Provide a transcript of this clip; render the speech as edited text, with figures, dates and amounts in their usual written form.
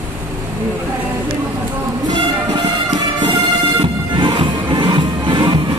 Agradecemos a todos.